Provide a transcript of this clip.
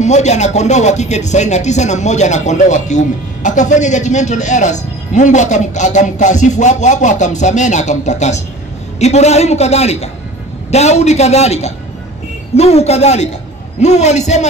Mmoja ana kondoo wa kike 99 na mmoja ana kondoo wa kiume. Akafanya judgmental errors. Mungu akamkashifu hapo hapo, akamsamehe na akamtakasa. Ibrahimu kadhalika, Daudi kadhalika, Nuhu kadhalika. Nuhu alisema.